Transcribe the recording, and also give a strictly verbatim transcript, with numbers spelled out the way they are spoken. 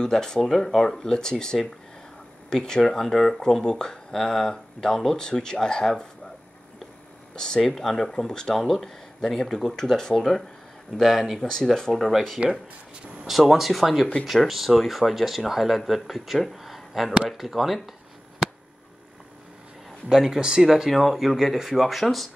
That folder, or let's say you saved picture under Chromebook uh, downloads, which I have saved under Chromebooks download, then you have to go to that folder. Then you can see that folder right here. So once you find your picture, so if I just you know highlight that picture and right click on it, then you can see that you know you'll get a few options.